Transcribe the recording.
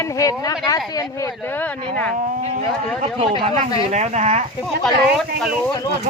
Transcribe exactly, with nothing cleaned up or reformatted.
เห็ดนะคะเซียนเห็ดเด้ออันนี้นะ ก็โผล่มานั่งอยู่แล้วนะฮะ กระโลนกระโลน